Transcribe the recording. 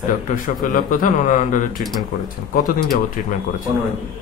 Doctor Shafiullah প্রধান, ওনার আন্ডারে treatment করেছেন। কতদিন যাবত ট্রিটমেন্ট করেছেন? 15 দিন।